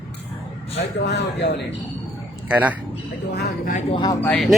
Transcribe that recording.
ไอ้โจห้าวเดียวเลย ใครนะ ไอ้โจห้าวอยู่ไอ้โจห้าวไป